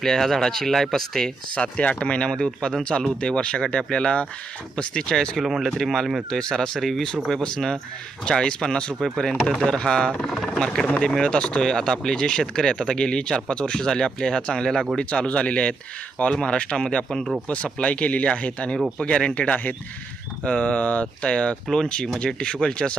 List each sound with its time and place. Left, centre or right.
0.0 s speech: centre
1.5 s speech: left
5.4 s speech: centre
5.7 s speech: centre; by 21.2 s left
21.2 s speech: centre